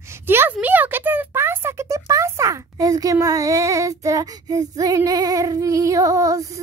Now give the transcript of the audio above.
Dios mío, ¿qué te pasa? ¿Qué te pasa? Es que, maestra, estoy nerviosa.